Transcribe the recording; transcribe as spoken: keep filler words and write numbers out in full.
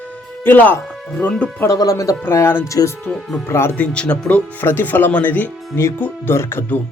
ఇలా రెండు పడవల మీద ప్రయాణం చేస్తూ నువ్వు ప్రార్థించినప్పుడు ప్రతిఫలం అనేది నీకు దొరకదు.